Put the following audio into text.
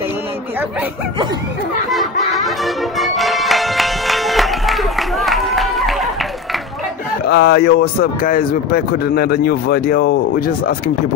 Yo, what's up, guys? We're back with another new video. We're just asking people.